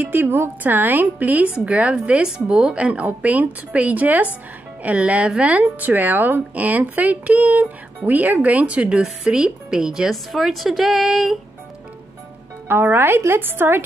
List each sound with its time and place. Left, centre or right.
0.0 s speech: right; by 11.3 s centre
12.6 s a woman's voice: right